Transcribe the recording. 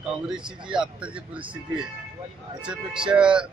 काँग्रेसची जी आत्ताची परिस्थिती आहे याच्यापेक्षा.